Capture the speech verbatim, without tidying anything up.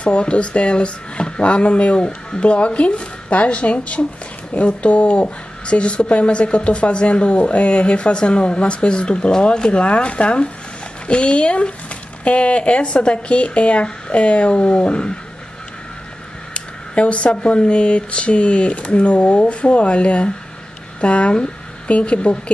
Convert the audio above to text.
Fotos delas lá no meu blog, tá, gente? Eu tô... Vocês desculpem aí, mas é que eu tô fazendo, é, refazendo algumas coisas do blog lá, tá? E é, essa daqui é, a, é o... É o sabonete novo, olha, tá? Pink Bouquet.